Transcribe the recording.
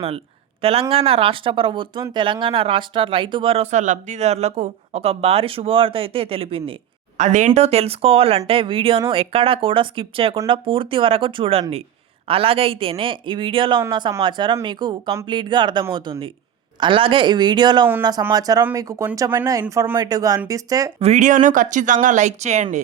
తెలంగాణ రాష్ట్ర ప్రభుత్వం తెలంగాణ రాష్ట్ర రైతు భరోసా లబ్ధిదారులకు ఒక భారీ శుభవార్త అయితే తెలిపింది. అదేంటో తెలుసుకోవాలంటే వీడియోను ఎక్కడా కూడా స్కిప్ చేయకుండా పూర్తి వరకు చూడండి. అలాగైతేనే ఈ వీడియోలో ఉన్న సమాచారం మీకు కంప్లీట్గా అర్థమవుతుంది. అలాగే ఈ వీడియోలో ఉన్న సమాచారం మీకు కొంచెమైనా ఇన్ఫర్మేటివ్గా అనిపిస్తే వీడియోను ఖచ్చితంగా లైక్ చేయండి.